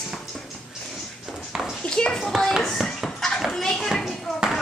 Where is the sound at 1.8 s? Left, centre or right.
Centre.